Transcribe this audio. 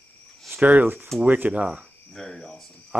Stereo's wicked, huh? Very awesome.